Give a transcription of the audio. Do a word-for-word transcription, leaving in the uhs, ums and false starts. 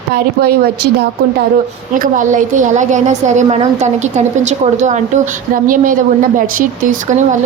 పారిపోయి వచ్చి దాక్కుంటారు. ఇక వాళ్ళైతే ఎలాగైనా సరే మనం తనకి కనిపించకూడదు అంటూ రమ్య మీద ఉన్న బెడ్షీట్ తీసుకుని వాళ్ళు.